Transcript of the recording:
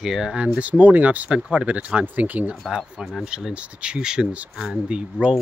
Here, and this morning I've spent quite a bit of time thinking about financial institutions and the role